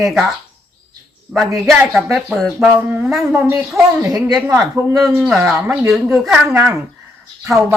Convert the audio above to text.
ก็ บัดนี้ยายก็ไปเปิดเบิ่งมันบ่มีคนเห็นเด็กน้อยผู้หนึงอะมันยืนอยู่ข้างนั่ง เข้า